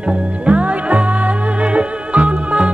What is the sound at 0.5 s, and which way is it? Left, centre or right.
Music, right.